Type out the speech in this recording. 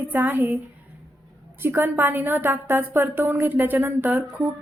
आहे. चिकन पाणी न टाकताच परतवून घेतल्याच्या नंतर खूप.